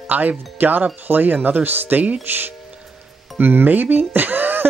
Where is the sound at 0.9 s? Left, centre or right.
Right.